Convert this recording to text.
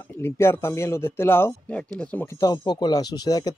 Limpiar también los de este lado. Aquí les hemos quitado un poco la suciedad que